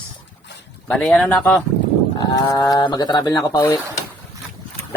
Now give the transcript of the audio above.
Bali, ano na ako? Mag-travel na ako pa uwi.